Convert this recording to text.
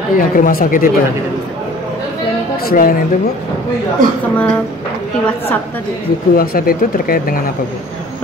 Iya, ke rumah sakit itu. Selain itu, Bu? Sama bukti WhatsApp tadi. Bukti WhatsApp itu terkait dengan apa, Bu?